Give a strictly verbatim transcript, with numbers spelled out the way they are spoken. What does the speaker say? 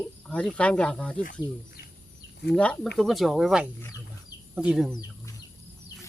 ห้าสิบสามอย่างห้าสิบสี่ นี่ละมันตัวมันสิออกไวๆนี่เพิ่นว่าวันที่หนึ่งนี่ล่ะเพิ่นว่า